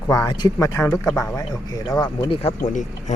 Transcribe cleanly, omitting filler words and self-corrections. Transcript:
ขวาชิดมาทางรถกระบะไว้โอเค แล้วก็หมุนอีกครับหมุนอีก